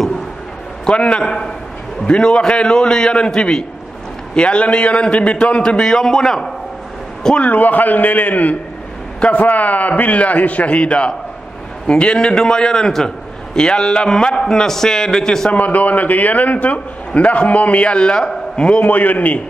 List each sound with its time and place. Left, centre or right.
0.8 s a man's voice: left
5.8 s a man's voice: centre
7.4 s a man's voice: left; by 15.5 s centre
15.5 s a man's voice: left
18.9 s a man's voice: left